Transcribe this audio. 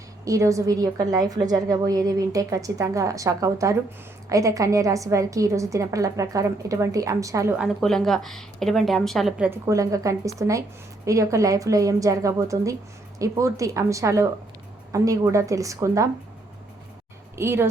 ఈరోజు వీరి యొక్క లైఫ్లో జరగబోయేది వింటే ఖచ్చితంగా షాక్ అవుతారు. అయితే కన్యా రాశి వారికి ఈరోజు దినఫలాల ప్రకారం ఎటువంటి అంశాలు అనుకూలంగా, ఎటువంటి అంశాలు ప్రతికూలంగా కనిపిస్తున్నాయి, వీరి యొక్క లైఫ్లో ఏం జరగబోతుంది, ఈ పూర్తి అంశాలు అన్నీ కూడా తెలుసుకుందాం. ఈరోజు.